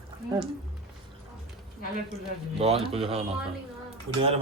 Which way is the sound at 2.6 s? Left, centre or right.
Centre.